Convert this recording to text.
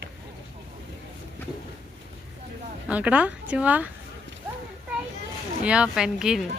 നോക്കടാ ചുമ്മാ. യാ, പെൻഗിൻ.